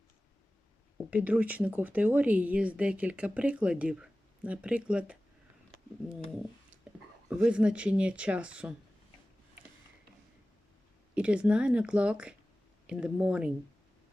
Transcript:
У підручнику в теорії є декілька прикладів, наприклад, визначення часу. It is 9 o'clock in the morning.